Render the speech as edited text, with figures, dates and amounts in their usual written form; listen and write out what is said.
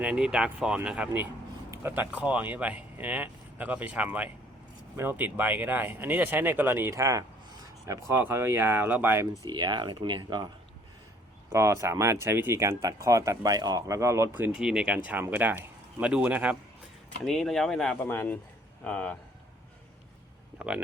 อันนี้ dark form นะครับนี่ ก็ตัดข้ออย่างนี้ไปนะฮะแล้วก็ไปชำไว้ ไม่ต้องติดใบก็ได้ อันนี้จะใช้ในกรณีถ้า แบบข้อเขายาวๆแล้วใบมันเสียอะไรพวกนี้ ก็สามารถใช้วิธีการตัดข้อตัดใบออก แล้วก็ลดพื้นที่ในการชำก็ได้ มาดูนะครับ อันนี้ระยะเวลาประมาณ เดี๋ยวก่อน